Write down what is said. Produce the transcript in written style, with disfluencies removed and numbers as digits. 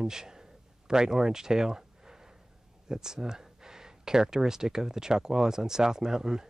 Bright orange tail. That's characteristic of the chuckwallas on South Mountain.